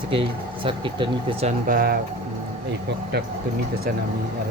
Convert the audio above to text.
থেকে এই সার্কিটটা নিতে চান বা এই ফকটা তো নিতে চান, আমি আর।